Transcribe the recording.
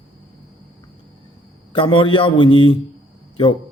ကမ္ဘောဒီးယားဝန်ကြီးချုပ်။